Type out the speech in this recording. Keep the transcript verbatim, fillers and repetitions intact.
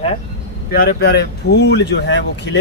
है। प्यारे प्यारे फूल जो हैं वो खिले।